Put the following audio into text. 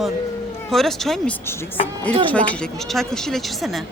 Poyraz çay mı içeceksin? Elif çay içecekmiş. Çay kaşığıyla içirsene.